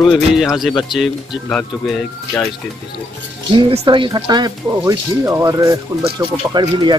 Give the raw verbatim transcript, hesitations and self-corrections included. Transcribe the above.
में भी यहाँ से बच्चे भाग चुके हैं, क्या इसके पीछे? इस तरह की घटनाएं हुई थी और उन बच्चों को पकड़ भी लिया।